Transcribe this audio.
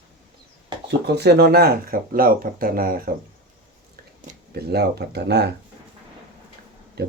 สุดของเซียนนอนนาครับลาวพัฒนาครับ เป็นลาวพัฒนา เดี๋ยว